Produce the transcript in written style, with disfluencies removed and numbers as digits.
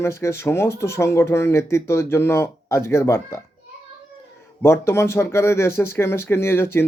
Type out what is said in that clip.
সমস্ত সংগঠনের নেতৃত্বের জন্য আজকের বার্তা। বর্তমান সরকারের এসএসকেএমএসকে নিয়ে যা চিন্তা।